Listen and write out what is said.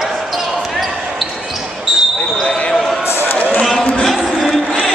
They play and one.